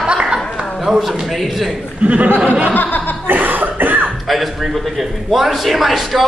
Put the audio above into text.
That was amazing. I just read what they give me. Want to see my skull?